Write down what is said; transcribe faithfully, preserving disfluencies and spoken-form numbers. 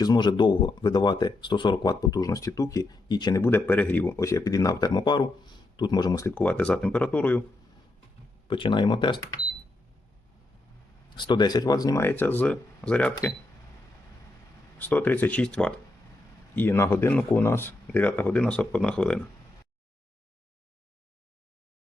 Чи зможе довго видавати сто сорок ват потужності Тукі і чи не буде перегріву. Ось я під'єднав термопару. Тут можемо слідкувати за температурою. Починаємо тест. сто десять ват знімається з зарядки. сто тридцять шість ват. І на годиннику у нас дев'ята година сорок одна хвилина.